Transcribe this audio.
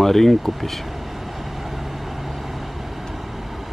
Marinkupis.